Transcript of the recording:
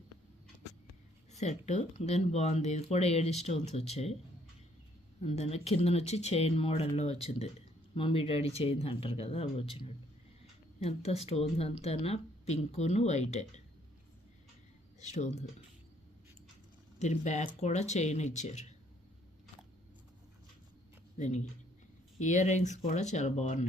Set కానీ బాగుంది. ఇది కూడా ఏడి స్టోన్స్ వచ్చాయి. అందులో కిందనొచ్చి చైన్ మోడల్లో వచ్చింది. Mummy daddy chains అంటారు కదా, అవి వచ్చినట్టు. ఎంత స్టోన్స్ అంతా పింకును వైటే స్టోన్స్. దీని బ్యాక్ కూడా చైన్ ఇచ్చారు. దీనికి ఇయర్ రింగ్స్ కూడా చాలా బాగున్నాయి.